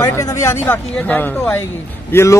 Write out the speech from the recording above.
Train अभी आनी बाकी है, जाएगी तो आएगी। ये।